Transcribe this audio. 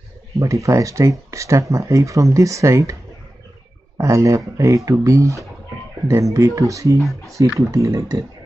But if I start my A from this side, I'll have A to B, then B to C, C to D, like that.